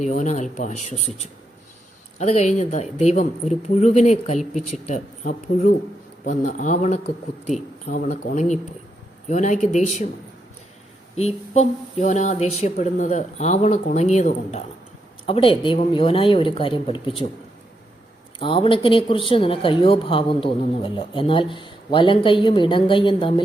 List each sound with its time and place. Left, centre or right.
0.0 s speech: left
11.2 s speech: left
18.3 s speech: left